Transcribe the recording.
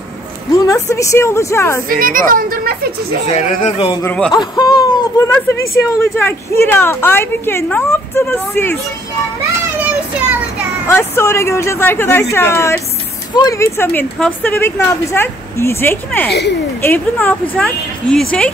Bu nasıl bir şey olacak? Üstüne de dondurma seçeceğiz. Üzerine de dondurma. Aha, bu nasıl bir şey olacak? Hira, Aybüke ne yaptınız siz? Böyle bir şey olacak. Az sonra göreceğiz arkadaşlar. Full vitamin. Hafsa bebek ne yapacak? Yiyecek mi? Ebru ne yapacak? Yiyecek.